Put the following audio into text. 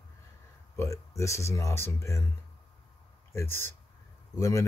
But this is an awesome pin. It's limited.